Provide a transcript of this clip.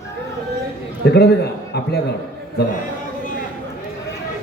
इकडे बघा आपल्याकडं चला.